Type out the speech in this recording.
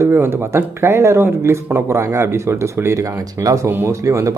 வந்து பார்த்தா ட்ரைலரும் ரிலீஸ் பண்ண போகிறாங்க அப்படின்னு சொல்லிட்டு சொல்லியிருக்காங்க வச்சுங்களா. ஸோ மோஸ்ட்லி வந்து.